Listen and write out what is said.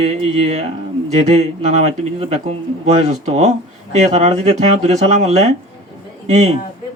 iye, jede nana batte bini bekkun boyojosto. E tarar jodi thengot duri salam ole,